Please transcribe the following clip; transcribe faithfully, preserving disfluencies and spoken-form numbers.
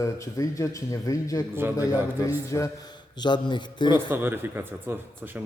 Czy wyjdzie, czy nie wyjdzie, kurde, Żadnego jak aktorstwa. Wyjdzie, żadnych tych. Prosta weryfikacja, co, co się